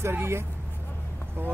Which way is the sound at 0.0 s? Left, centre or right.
Right.